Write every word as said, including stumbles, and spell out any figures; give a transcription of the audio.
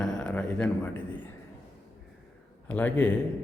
ఇదనమాట ఇది. అలాగే.